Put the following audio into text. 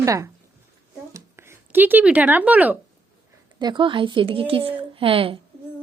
কি কি পিঠা না বলো। দেখো হাই সেদিকে কি। হ্যাঁ।